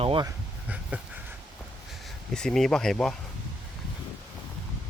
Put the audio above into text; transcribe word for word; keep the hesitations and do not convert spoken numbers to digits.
เอาอะ มีสิมีบ่ให้บ่